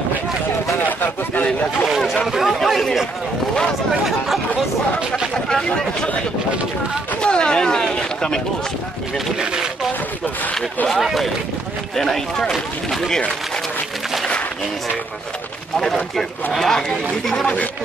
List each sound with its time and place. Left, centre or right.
0.8 s a sound: left
1.9 s speech: centre
5.3 s speech: centre
7.2 s speech: centre
10.9 s speech: centre
15.8 s speech: centre